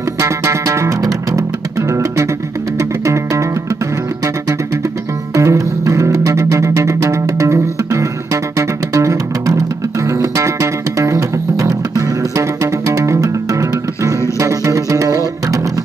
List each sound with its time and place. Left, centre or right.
0.2 s music: right
5.3 s music: right